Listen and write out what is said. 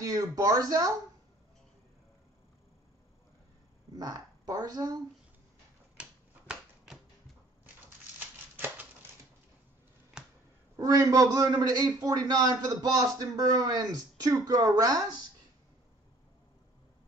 Barzal. Mat Barzal. Rainbow Blue, number to 849 for the Boston Bruins, Tuukka Rask.